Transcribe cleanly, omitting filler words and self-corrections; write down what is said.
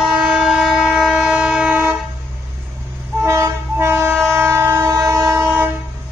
(no speech)